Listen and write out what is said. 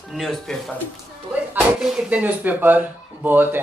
Newspaper. तो guys I think इतने newspaper बहुत हैं।